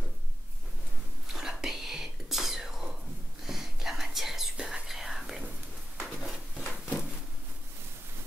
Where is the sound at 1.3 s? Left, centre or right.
Centre.